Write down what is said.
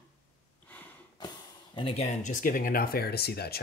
And again, just giving enough air to see that chest.